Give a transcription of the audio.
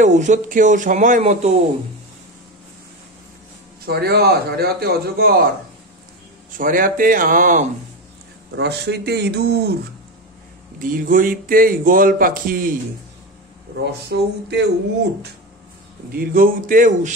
ঔষধ খেয়েও সময় মতো। সরেয়া, সরেয়াতে অজগর, সরেয়াতে আম, রস্বইতে ইঁদুর, দীর্ঘইতে ঈগল পাখি, রস্বউতে উট, দীর্ঘউতে।